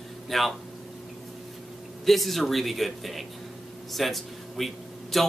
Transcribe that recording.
Now, this is a really good thing, since we don't